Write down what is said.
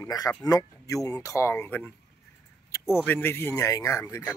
นะครับ นกยูงทองเพิ่น โอ้ เป็นเวทีใหญ่งามคือกัน